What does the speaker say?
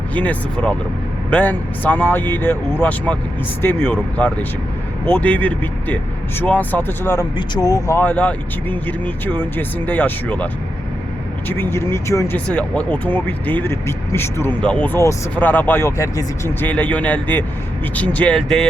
Yine sıfır alırım. Ben sanayiyle uğraşmak istemiyorum kardeşim. O devir bitti. Şu an satıcıların birçoğu hala 2022 öncesinde yaşıyorlar. 2022 öncesi otomobil devri bitmiş durumda. O sıfır araba yok. Herkes ikinci ele yöneldi. İkinci el.